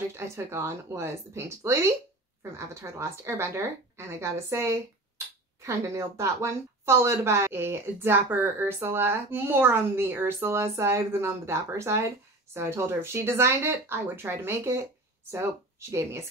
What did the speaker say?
I took on was the Painted Lady from Avatar: The Last Airbender, and I gotta say, kind of nailed that one. Followed by a dapper Ursula, more on the Ursula side than on the dapper side. So I told her if she designed it, I would try to make it. So she gave me a